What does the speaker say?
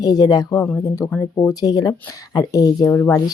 এই যে দেখো আমরা কিন্তু ওখানে পৌঁছে গেলাম। আর এই যে ওর বাড়ির।